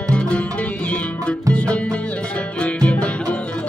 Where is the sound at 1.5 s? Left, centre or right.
Centre.